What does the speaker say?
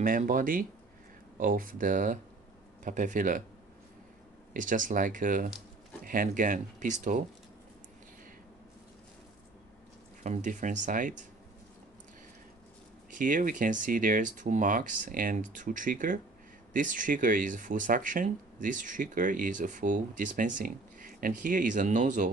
Main body of the Pipetfiller. It's just like a handgun pistol from different sides. Here we can see there's two marks and two trigger. This trigger is full suction, this trigger is full dispensing, and here is a nozzle.